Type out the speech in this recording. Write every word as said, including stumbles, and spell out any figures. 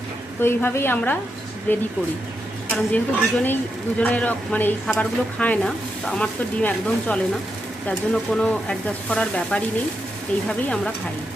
তো এইভাবেই আমরা রেডি করি, কারণ যেহেতু দুজনেই দুজনের মানে এই খাবারগুলো খায় না, তো আমার তো ডিম একদম চলে না, যার জন্য কোনো অ্যাডজাস্ট করার ব্যাপারই নেই, এইভাবেই আমরা খাই।